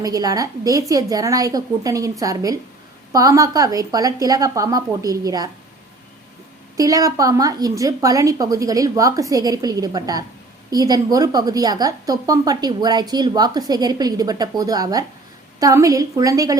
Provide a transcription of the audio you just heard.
தலைமையிலான தேசிய ஜனநாயக கூட்டணியின் சார்பில் பாமக வேட்பாளர் திலகபாமா போட்டியிடுகிறார். திலகபாமா இன்று பழனி பகுதிகளில் வாக்கு சேகரிப்பில் ஈடுபட்டார். இதன் ஒரு பகுதியாக தொப்பம்பட்டி ஊராட்சியில் வாக்கு சேகரிப்பில் ஈடுபட்ட போது அவர் தமிழில் குழந்தைகளுக்கு.